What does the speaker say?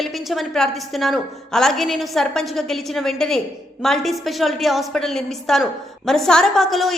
గెలిపించమని ప్రార్థిస్తున్నాను. అలాగే నేను సర్పంచ్గా గెలిచిన వెంటనే multi speciality hospital నిర్మిస్తాను. మన సారపాకలో